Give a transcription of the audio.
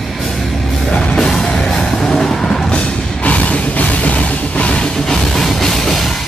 (no speech)